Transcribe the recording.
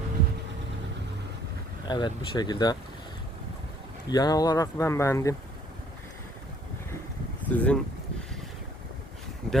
Evet, bu şekilde. Genel olarak ben beğendim. Sizin de.